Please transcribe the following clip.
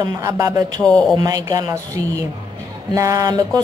Aba abɛtɔ ɔman Ghana so yie na mekɔ.